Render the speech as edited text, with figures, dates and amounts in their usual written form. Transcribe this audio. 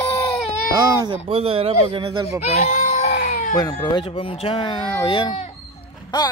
Ah, se puso a llorar porque no está el papá. Bueno, aprovecho pues mucha, ¿oyeron?